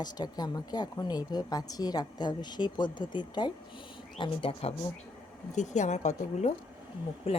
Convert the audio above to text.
গাছটাকে আমাকে এখন এইভাবে বাঁচিয়ে রাখতে হবে, সেই পদ্ধতিটাই আমি দেখাবো। দেখি আমার কতগুলো মুকুল।